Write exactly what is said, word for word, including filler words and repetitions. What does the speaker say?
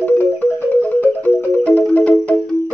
(no speech)